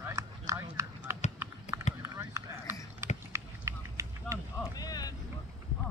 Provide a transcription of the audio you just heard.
Right? Get right back. Johnny, up. Man.